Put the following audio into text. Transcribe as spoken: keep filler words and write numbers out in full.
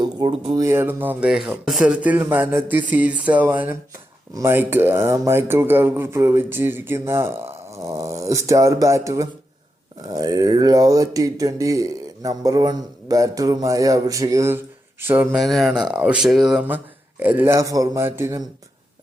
കൊടുക്കുകയായിരുന്നു അദ്ദേഹം. മത്സരത്തിൽ man of the series ആവാനും മൈക്ക് മൈക്കൽ ക്ലാർക്ക് പ്രവചിച്ചിരിക്കുന്ന സ്റ്റാർ ബാറ്ററും ലോക T twenty number one ബാറ്ററുമായ Abhishek ശർമ്മനെയാണ്. Abhishek Sharma എല്ലാ ഫോർമാറ്റിനും.